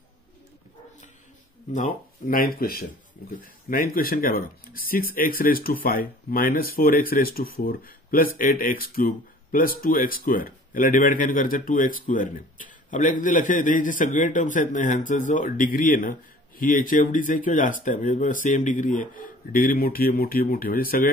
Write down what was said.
Now ninth question. Okay, ninth question काय बघा, 6x raise to 5 minus 4x raise to 4 plus 8x cube plus 2x square. याला divide काय करायचं? To x स्क्वेअरने. आपल्या इथे लक्षात येते, हे जे सगळे टर्म्स आहेत ना, ह्यांचं जो डिग्री आहे ना, ही याच्या एवढीच आहे किंवा जास्त आहे. म्हणजे सेम डिग्री आहे, डिग्री मोठी आहे, मोठी आहे, मोठी आहे, म्हणजे सगळे.